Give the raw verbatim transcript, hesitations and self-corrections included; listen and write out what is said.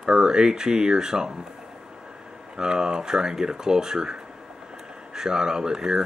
Or H E or something. Uh, I'll try and get a closer shot of it here.